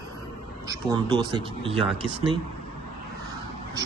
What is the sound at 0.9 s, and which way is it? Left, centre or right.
Speech, centre.